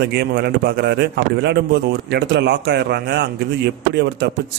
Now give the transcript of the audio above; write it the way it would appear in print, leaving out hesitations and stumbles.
கேமை விளையாண்டு பாக்குறாரு. அப்படி விளையாடும் போது ஒரு இடத்துல லாக் ஆயிடுறாங்க. அங்கிருந்து எப்படி அவர் தப்பிச்சு